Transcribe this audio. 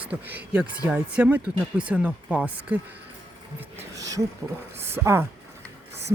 Як з яйцями, тут написано паски. Від що?